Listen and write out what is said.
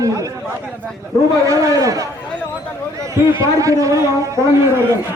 ரூபாய் 7000 பி பார்த்திபன் வழங்குகிறார்கள்.